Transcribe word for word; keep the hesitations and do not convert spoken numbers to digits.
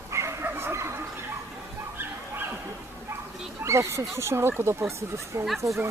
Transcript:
Zawsze w przyszłym roku do Polski gdzieś pojadę.